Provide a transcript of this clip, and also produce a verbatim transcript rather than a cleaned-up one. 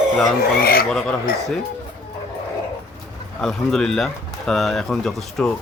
লালন পালন করে বড় করা হয়েছে। আলহামদুলিল্লাহ, তারা এখন যথেষ্ট।